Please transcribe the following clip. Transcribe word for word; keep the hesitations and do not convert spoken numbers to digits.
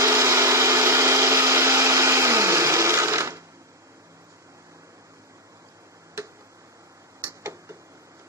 (no speech)